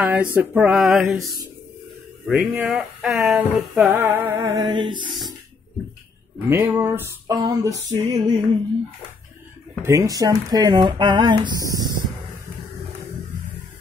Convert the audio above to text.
Surprise. Bring your alibis. Mirrors on the ceiling. Pink champagne on ice.